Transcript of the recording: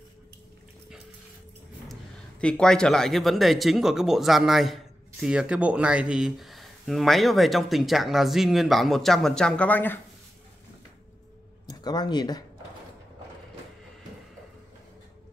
Thì quay trở lại cái vấn đề chính của cái bộ dàn này, thì cái bộ này thì máy nó về trong tình trạng là zin nguyên bản 100% các bác nhé. Các bác nhìn đây.